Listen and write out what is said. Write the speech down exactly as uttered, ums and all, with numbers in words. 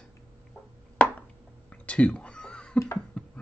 Two.